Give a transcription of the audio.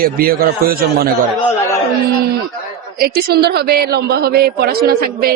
বিয়ে করার প্রয়োজন মনে করে? একটু সুন্দর হবে, লম্বা হবে, পড়াশোনা থাকবে।